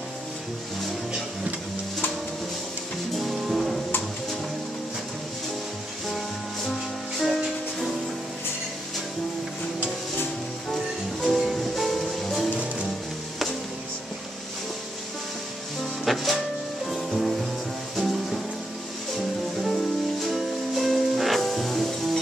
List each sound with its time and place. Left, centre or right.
3.2 s music: centre
6.0 s music: centre
11.2 s music: centre
12.4 s music: right
16.1 s music: centre
19.1 s music: centre